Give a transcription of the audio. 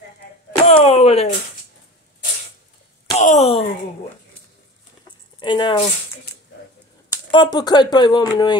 Oh, and then, oh! And now, uppercut by Roman Reigns.